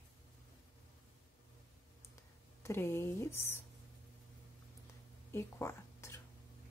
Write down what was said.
3 e 4.